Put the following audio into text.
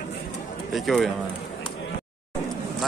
Ikkovi ham mana.